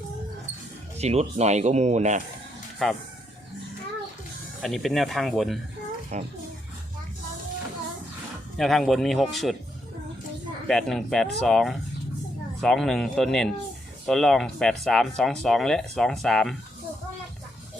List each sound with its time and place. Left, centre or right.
0.9 s speech: right
2.8 s speech: centre
4.6 s speech: centre
6.1 s speech: right
8.5 s speech: centre
10.7 s speech: centre